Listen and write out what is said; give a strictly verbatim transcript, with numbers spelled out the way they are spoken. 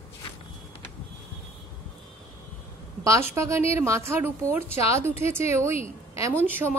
বাঁশবাগানের মাথার উপর চাঁদ উঠেছে ওই, এমন সময়।